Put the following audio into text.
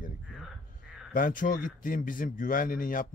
Gerekiyor. Ben çoğu gittiğim bizim güvenliğinin yapması.